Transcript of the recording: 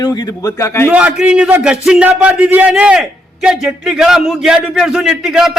કીધું ભૂપત કાકા? નોકરીની તો ઘસી ના પાડી દીધી એને કે જેટલી ઘણા હું ગેટ ઉપર છું ને એટલી ઘણા.